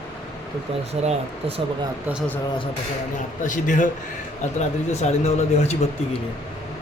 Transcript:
तो पसारा आत्तासा बघा, आत्तासा सगळा असा पसारा. आणि आत्ताशी देव आता रात्रीच्या 9:30ला देवाची बत्ती गेली आहे.